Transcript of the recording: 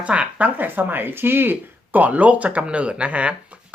จากตั้งแต่สมัยที่ก่อนโลกจะกำเนิดนะฮะ